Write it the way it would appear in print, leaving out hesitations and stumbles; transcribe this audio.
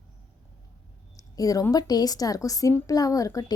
இது ரொம்ப டேஸ்ட்டாக இருக்கும், சிம்பிளாகவும் இருக்கும்.